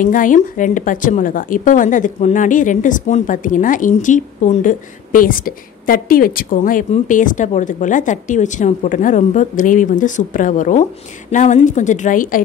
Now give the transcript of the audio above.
வெங்காயம், 2 பச்சை மிளகா. இப்போ வந்து அதுக்கு முன்னாடி 2 ஸ்பூன் பார்த்திங்கன்னா இஞ்சி பூண்டு பேஸ்ட் தட்டி வச்சுக்கோங்க. எப்பவுமே பேஸ்ட்டாக போடுறதுக்கு போல் தட்டி வச்சு நம்ம போட்டோம்னா ரொம்ப கிரேவி வந்து சூப்பராக வரும். நான் வந்து கொஞ்சம் ட்ரை.